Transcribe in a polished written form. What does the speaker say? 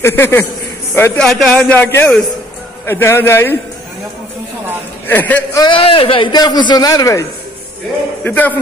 Vai ter reunião aqui, Lúcio? Vai ter reunião aí? Reunião com funcionário. Oi, velho, tem funcionário, velho? E tem